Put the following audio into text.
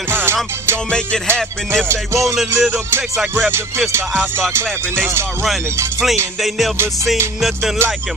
I'm gonna make it happen. If they want a little plex, I grab the pistol, I start clapping. They start running, fleeing. They never seen nothing like him.